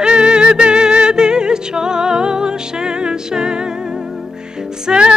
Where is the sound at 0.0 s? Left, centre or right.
Right.